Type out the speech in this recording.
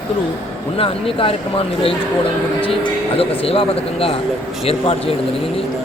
భక్తులు ఉన్న అన్ని కార్యక్రమాలు నిర్వహించుకోవడం గురించి అదొక సేవా పథకంగా ఏర్పాటు చేయడం జరిగింది.